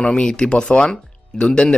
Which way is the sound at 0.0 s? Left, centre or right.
Left.